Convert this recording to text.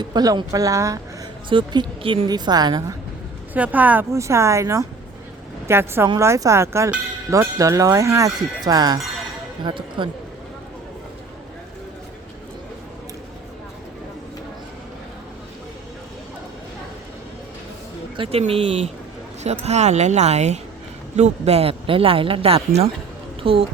ปลาลงปลาร้าซื้อพริกกินดีฝ่านะคะ เสื้อผ้าผู้ชายเนาะ จาก200ฝ่าก็ลดเหลือ150ฝ่า นะคะทุกคน ก็จะมีเสื้อผ้าหลายๆ รูปแบบหลายๆระดับเนาะถูก